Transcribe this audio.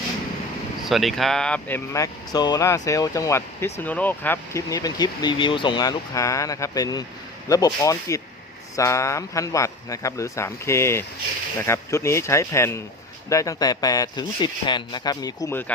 สวัสดีครับ M Max Solar Cell จังหวัดพิษณุโลกครับ คลิปนี้เป็นคลิปรีวิวส่งงานลูกค้านะครับ เป็นระบบ on grid 3,000 วัตต์นะครับ หรือ 3K นะครับ ชุดนี้ใช้แผ่นได้ตั้งแต่ 8 ถึง 10 แผ่นนะครับ มีคู่มือการ